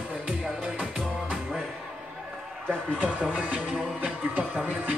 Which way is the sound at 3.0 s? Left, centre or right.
Right.